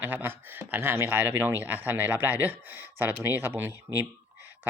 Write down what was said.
นะครับอ่ะ1,500ไม่ขายแล้วพี่น้องนี่อ่ะท่านไหนรับได้เด้อสำหรับตัวนี้ครับผมนี่มี